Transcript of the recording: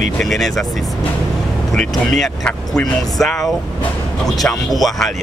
Tulitengeneza sisi, tulitumia takwimu zao kuchambua hali.